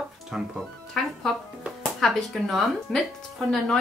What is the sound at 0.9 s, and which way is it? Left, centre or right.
A woman's voice, centre.